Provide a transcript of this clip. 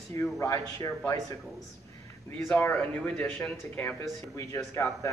Rideshare bicycles. These are a new addition to campus. We just got them.